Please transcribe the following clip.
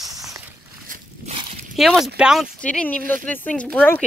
He almost bounced. He didn't even know this thing's broken.